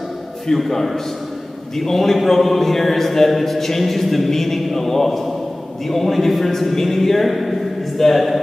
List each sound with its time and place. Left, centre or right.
0.6 s a man's voice: centre